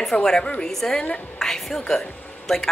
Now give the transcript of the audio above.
And for whatever reason, I feel good. Like,